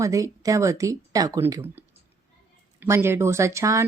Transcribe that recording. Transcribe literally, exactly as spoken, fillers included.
मध्ये त्यावरती टाकून घेऊ, म्हणजे डोसा छान.